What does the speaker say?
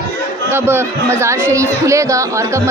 कब मज़ार शरीफ खुलेगा और कब।